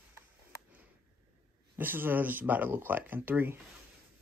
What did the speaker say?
This is what it's about to look like in 3,